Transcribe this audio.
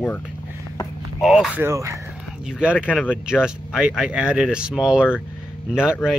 Work. Also, you've got to kind of adjust. I added a smaller nut right